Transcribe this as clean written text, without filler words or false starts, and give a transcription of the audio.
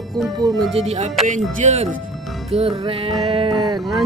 Kumpul menjadi Avengers. Keren.